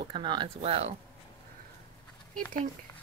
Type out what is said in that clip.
Will come out as well. Hey, Tink.